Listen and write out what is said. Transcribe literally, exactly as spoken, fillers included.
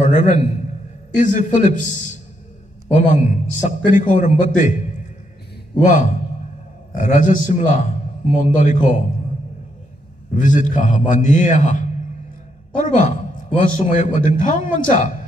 Reverend Izzy Phillips wamang sakkaniko rambate wa Raja Simla Mondoliko visit kha ba ni ha orba wa songoy wa ding thang mancha.